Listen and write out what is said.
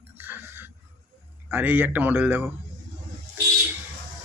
আর এই একটা মডেল দেখো।